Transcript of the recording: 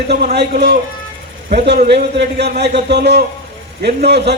నాయకులు పెద్దలు రేవంత్ రెడ్డి గారి నాయకత్వంలో ఎన్నో.